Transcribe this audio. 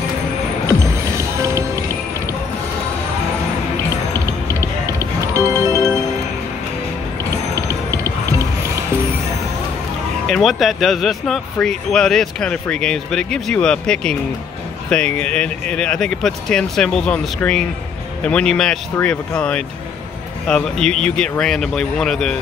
And what that does, that's not free, well, it is kind of free games, but it gives you a picking thing, and I think it puts 10 symbols on the screen, and when you match three of a kind, you get randomly one of the